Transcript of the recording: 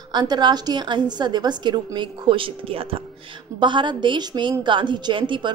अंतर्राष्ट्रीय अहिंसा दिवस के रूप में घोषित किया था। भारत देश में गांधी जयंती पर।